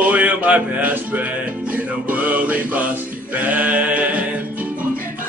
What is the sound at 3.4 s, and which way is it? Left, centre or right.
Speech, right.